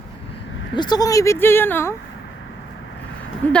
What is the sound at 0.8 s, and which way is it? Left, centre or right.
A woman's voice, centre.